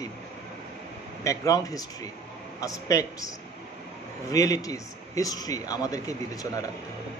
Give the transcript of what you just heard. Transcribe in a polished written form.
Background history, aspects, realities, history আমাদেরকে বিবেচনা রাখতে হবে।